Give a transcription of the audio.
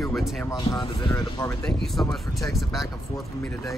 Here with Tameron Honda's Internet Department. Thank you so much for texting back and forth with me today.